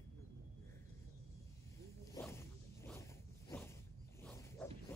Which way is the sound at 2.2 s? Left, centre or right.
Centre.